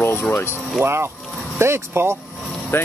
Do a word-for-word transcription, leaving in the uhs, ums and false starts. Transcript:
Rolls Royce. Wow. Thanks, Paul.